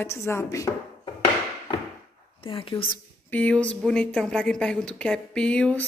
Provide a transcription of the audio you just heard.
WhatsApp. Tem aqui os pios bonitão, pra quem pergunta o que é pios.